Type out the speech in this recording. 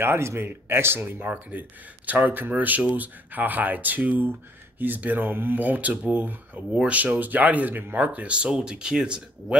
Yachty's been excellently marketed. Target commercials, How High 2. He's been on multiple award shows. Yachty has been marketed and sold to kids well.